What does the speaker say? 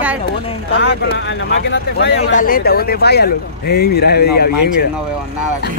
Vos necesitas lente. Ah, con la máquina te falla, vos necesitas lente, vos te fallas, loco. Ey, mira, se veía bien, mira. No veo nada.